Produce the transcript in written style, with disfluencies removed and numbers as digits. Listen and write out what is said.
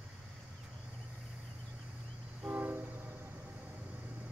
(no speech)